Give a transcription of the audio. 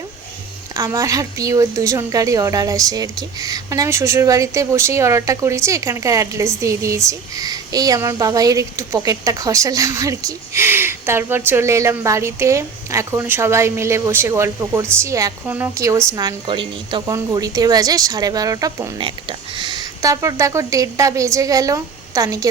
আমার আর pure দুজনকারই order আসে আর কি। মানে আমি শ্বশুরবাড়িতে বসেই অর্ডারটা করেছি, এখানকার অ্যাড্রেস দিয়ে দিয়েছি। এই আমার বাবাইয়ের একটু পকেটটা খসালাম আর কি। তারপর চলে এলাম বাড়িতে। এখন সবাই মিলে বসে গল্প করছি। এখনও কেউ স্নান করেনি। তখন ঘড়িতে বাজে 12:30, 12:45। তারপর দেখো 1:30 বেজে গেল। তানিকে।